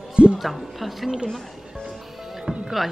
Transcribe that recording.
진짜 파 생도넛? 그거.